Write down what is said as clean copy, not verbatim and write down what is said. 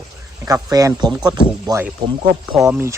นะครับแฟนผมก็ถูกบ่อย ผมก็พอมี